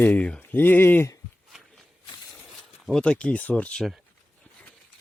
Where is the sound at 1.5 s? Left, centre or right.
Centre.